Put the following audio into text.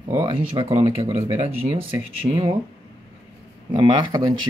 Ó, a gente vai colando aqui agora as beiradinhas certinho, ó. Na marca da antiga.